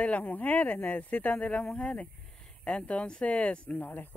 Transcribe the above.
De las mujeres, necesitan de las mujeres. Entonces, no les